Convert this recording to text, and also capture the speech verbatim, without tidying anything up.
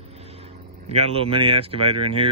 We got a little mini excavator in here.